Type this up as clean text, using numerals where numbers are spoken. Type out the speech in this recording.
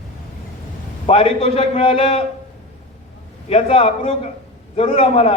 पारितोषिक मिळालं याचा अप्रूप जरूर आम्हाला.